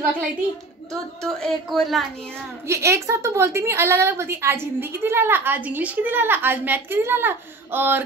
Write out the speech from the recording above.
लाई थी। तो एक और लानी है ना। ये एक साथ तो बोलती नहीं, अलग अलग बोलती। आज हिंदी की दिलाला, आज इंग्लिश की दिलाला, आज मैथ की दिलाला और।